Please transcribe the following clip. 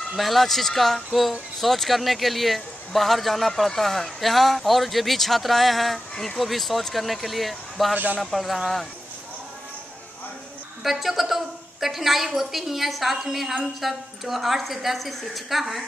महिला शिक्षिका को शौच करने के लिए बाहर जाना पड़ता है। यहाँ और जो भी छात्राएं हैं उनको भी शौच करने के लिए बाहर जाना पड़ रहा है। बच्चों को तो कठिनाई होती ही है, साथ में हम सब जो 8 से 10 शिक्षिका हैं।